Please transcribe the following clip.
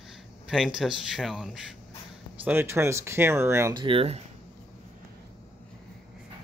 Pain test challenge. So let me turn this camera around here.